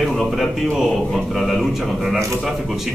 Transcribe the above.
Un operativo contra la lucha contra el narcotráfico.